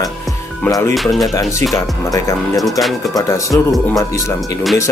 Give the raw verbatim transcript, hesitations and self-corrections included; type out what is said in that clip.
Melalui pernyataan sikap, mereka menyerukan kepada seluruh umat Islam Indonesia.